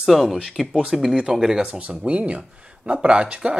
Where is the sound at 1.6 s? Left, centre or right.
Right.